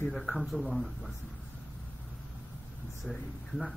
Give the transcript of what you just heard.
That comes along with blessings. And say, and not